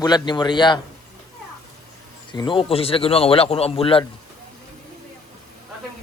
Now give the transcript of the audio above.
Bulad ni Maria. Sinuo ko sila ginawa nga wala kuno ang bulad.